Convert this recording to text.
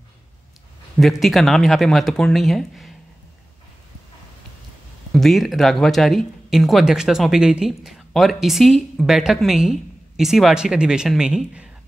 व्यक्ति का नाम यहाँ पे महत्वपूर्ण नहीं है, वीर राघवाचारी, इनको अध्यक्षता सौंपी गई थी। और इसी बैठक में ही, इसी वार्षिक अधिवेशन में ही